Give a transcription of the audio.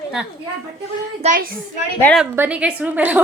Guys ನೋಡಿ. ಬೇಡ, ಬನ್ನಿ ಗೈಸ್, ರೂಮ್ ಎಲ್ಲ.